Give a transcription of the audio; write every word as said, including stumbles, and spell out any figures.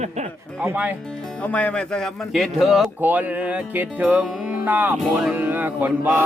เอาไหม เอาไม่ไม่ซะครับมัน คิดถึงคนคิดถึงหน้ามนต์คนบ้า